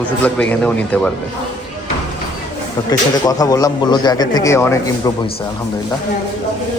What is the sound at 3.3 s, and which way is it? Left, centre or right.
Speech, centre.